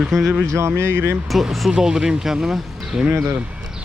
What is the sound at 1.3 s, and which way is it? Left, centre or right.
Speech, centre.